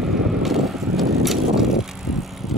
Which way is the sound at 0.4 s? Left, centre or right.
Centre.